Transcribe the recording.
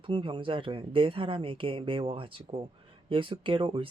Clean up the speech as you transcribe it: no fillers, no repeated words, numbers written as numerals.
중풍병자를 네 사람에게 메워 가지고 예수께로.